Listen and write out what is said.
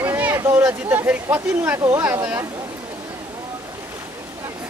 दौराजी त फेरि कति नुहाएको हो आज यार।